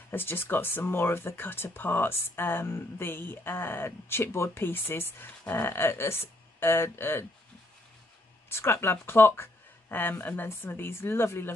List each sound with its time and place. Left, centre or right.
0.1 s speech: left
8.5 s speech: left